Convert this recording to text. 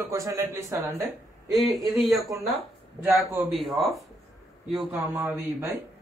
Question ఎట్లా ఇస్తాడంటే ఇది ఇవ్వకుండా Jacobi of u comma v by.